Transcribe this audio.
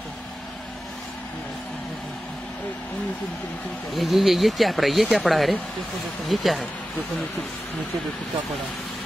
ये क्या पड़ा है? ये क्या पड़ा है रे? ये क्या है? देखो नीचे, नीचे देखो क्या पड़ा है।